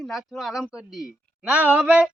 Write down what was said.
ના થોડો આરામ કરી દઈએ. ના હવે ભાઈ.